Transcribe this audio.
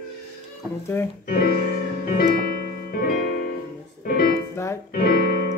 Ok. Đấy.